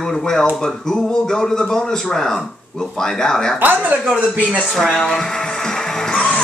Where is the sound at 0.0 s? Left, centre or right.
Centre.